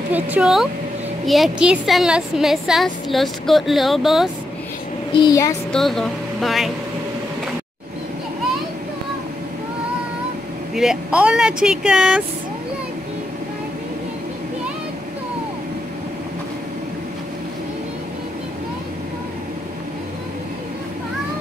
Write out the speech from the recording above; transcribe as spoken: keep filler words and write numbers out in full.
Patrol. Y aquí están las mesas, los globos y ya es todo. Bye. Dile hola, chicas. Hola, chicas.